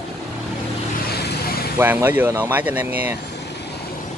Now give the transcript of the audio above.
Hoàng mới vừa nổ máy cho anh em nghe.